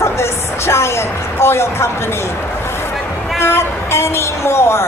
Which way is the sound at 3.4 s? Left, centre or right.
Left.